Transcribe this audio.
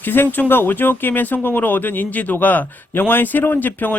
기생충과 오징어 게임의 성공으로 얻은 인지도가 영화의 새로운 지평을